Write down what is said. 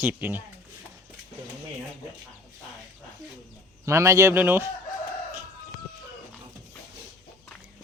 คลิปอยู่นี่ มา มายืมดูหนู